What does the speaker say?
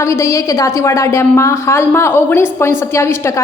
દઈએ કે દાંતીવાડા ડેમમાં હાલમાં 19.27%